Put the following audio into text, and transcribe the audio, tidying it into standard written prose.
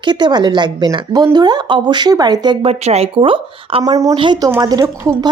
খেতে ভালো লাগবে না। বন্ধুরা, অবশ্যই বাড়িতে একবার ট্রাই করো, আমার মনে হয় তোমাদেরও খুব।